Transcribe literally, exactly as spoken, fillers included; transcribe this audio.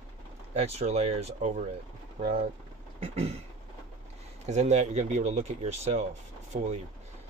extra layers over it, right? Because in that, you're gonna be able to look at yourself fully.